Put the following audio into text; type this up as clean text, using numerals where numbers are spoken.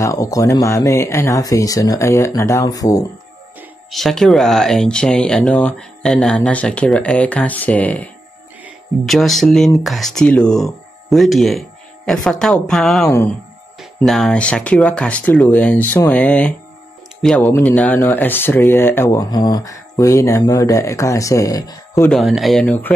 Ɔkɔ ne maame ɛna afei nso no ɛyɛ n'adamfo Shakira nkyɛn. Ɛno ɛna na Shakira ɛreka sɛ, Jocelyn Castillo, wei deɛ ɛfata wo paa o. Na Shakira Castillo nso bi a wɔn nyinaa no sereɛ wɔ ho. Wei na Imelda ɛkaa sɛ, hold on, ɛyɛ nokorɛ.